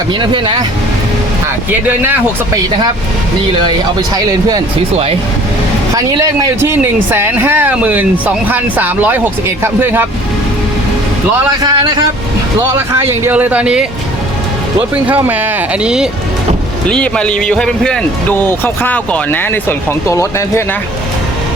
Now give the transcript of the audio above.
แบบนี้นะเพื่อนนะ เกียร์เดินหน้า 6 speed นะครับ นี่เลยเอาไปใช้เลยเพื่อนสวยๆ คันนี้เลขไมล์อยู่ที่ 152,361 ครับเพื่อนครับ รอราคานะครับ รอราคาอย่างเดียวเลยตอนนี้ รถเพิ่งเข้ามา อันนี้ รีบมารีวิวให้เพื่อนๆดูคร่าวๆก่อนนะ ในส่วนของตัวรถนะเพื่อนนะ